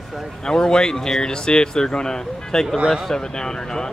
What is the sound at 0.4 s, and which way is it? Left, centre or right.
Speech, centre.